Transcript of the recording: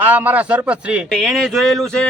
આ અમારા સરપંચ શ્રી, એણે જોયેલું છે.